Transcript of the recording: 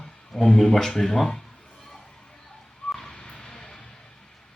11 baş pehlivan.